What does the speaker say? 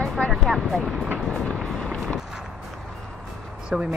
Find our campsite. So we